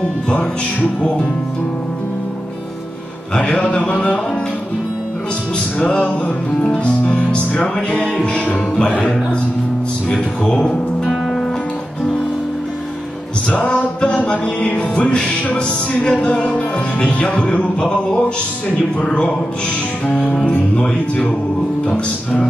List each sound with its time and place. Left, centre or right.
0.3 s music: left
3.3 s music: left
5.8 s music: left
10.4 s music: left
13.7 s music: left
16.3 s music: left
20.1 s music: left